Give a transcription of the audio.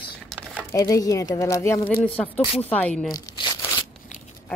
Δεν γίνεται, δηλαδή άμα δεν είναι σε αυτό που θα είναι.